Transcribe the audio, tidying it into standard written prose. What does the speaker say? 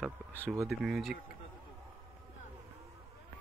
Subhadip music.